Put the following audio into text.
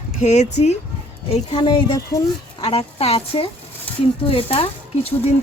খেয়েছি। এইখানে এই দেখুন আর একটা আছে, কিন্তু এটা কিছুদিন।